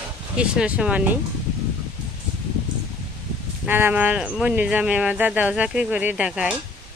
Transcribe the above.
কৃষ্ণ সমানি। আর আমার মন্যু জামাই, আমার দাদাও চাকরি করে ঢাকায়।